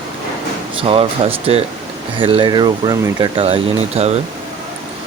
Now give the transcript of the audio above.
সবার ফার্স্টে হেডলাইটের উপরে মিটারটা লাগিয়ে নিতে হবে।